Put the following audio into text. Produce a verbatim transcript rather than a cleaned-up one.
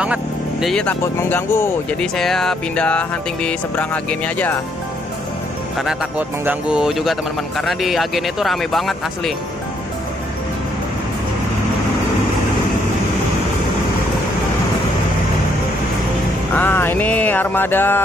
Banget, jadi takut mengganggu. Jadi saya pindah hunting di seberang agennya aja, karena takut mengganggu juga teman-teman. Karena di agen itu rame banget asli. Nah, ini armada.